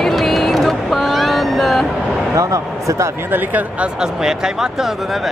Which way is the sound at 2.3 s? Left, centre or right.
Right.